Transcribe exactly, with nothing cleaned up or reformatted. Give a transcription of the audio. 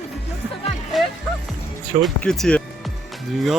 Çok kötü ya. Dünya.